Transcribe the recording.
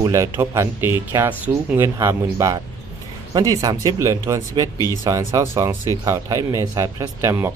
လႂ်ထူပ်းႁၼ် တေၶျႃႉသူးငိုၼ်း 50,000 ဝၢတ်ႇ။ ဝၼ်းထီႉ 30 လိူၼ်ထူၼ်ႈ 11 ပီ 2022 သိုဝ်ႇၶၢဝ်ႇထႆး မႄႈသၢႆ ၽရႅတ်ႉသ် တႅမ်ႈဢွၵ်ႇ